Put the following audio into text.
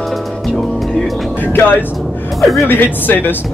Guys, I really hate to say this,